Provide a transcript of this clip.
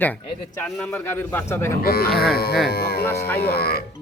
এই যে 4 নাম্বার গাভীর বাচ্চা দেখেন, বকনা। হ্যাঁ হ্যাঁ। বকনা সাইওয়াল।